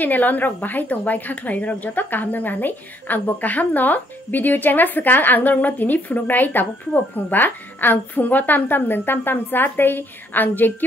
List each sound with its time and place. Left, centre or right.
0.0 s a woman's voice: left